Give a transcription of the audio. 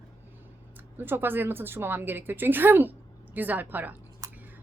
Bunu çok fazla yanıma taşımamam gerekiyor çünkü güzel para.